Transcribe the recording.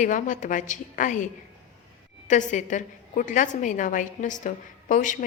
सेवा महत्त्वाची आहे. तसे तर कुठलाच महिना वाईट नसतो. पौष.